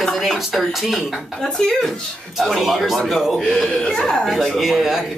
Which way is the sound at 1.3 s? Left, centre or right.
Centre.